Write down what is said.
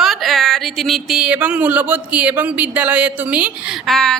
রীতিনীতি এবং মূল্যবোধ কী এবং বিদ্যালয়ে তুমি